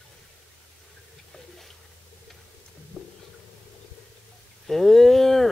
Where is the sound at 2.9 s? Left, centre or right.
Right.